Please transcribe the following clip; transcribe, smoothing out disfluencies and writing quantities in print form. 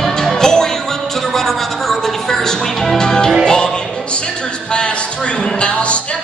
Four, you run to the right around the world, then you Ferris wheel. Walk in, centers pass through. Now step.